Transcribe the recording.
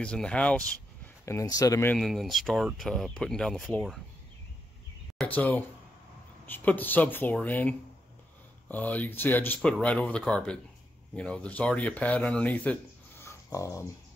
In the house and then set them in and then start putting down the floor. All right, so just put the subfloor in. You can see I just put it right over the carpet. You know, there's already a pad underneath it.